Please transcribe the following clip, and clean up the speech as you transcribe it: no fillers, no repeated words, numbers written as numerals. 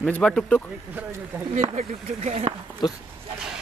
मिसबा टुक टुक। तो।